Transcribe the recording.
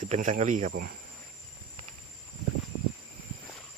จะเป็นสังกะรีครับผม